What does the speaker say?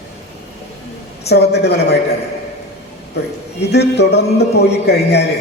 ശ്രമത്തിന്റെ ഫലമായിട്ടാണ്. ഇത് തുടർന്ന് പോയി കഴിഞ്ഞാൽ.